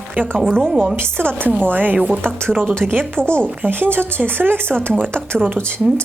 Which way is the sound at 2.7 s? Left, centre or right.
Right.